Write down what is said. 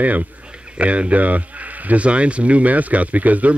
And design some new mascots because they're